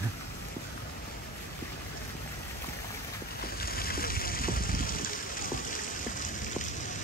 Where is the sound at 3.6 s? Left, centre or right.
Left.